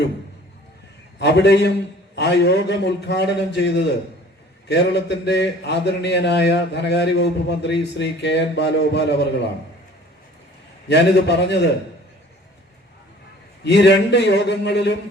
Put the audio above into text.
അവിടെയും ആ യോഗം ഉദ്ഘാടനം ചെയ്തത് കേരളത്തിന്റെ ആദരണീയനായ ധനകാര്യ വകുപ്പ് മന്ത്രി ശ്രീ KN Balagopal അവർകളാണ്. ഞാനിത് പറഞ്ഞത് ഈ രണ്ട് യോഗങ്ങളിലും.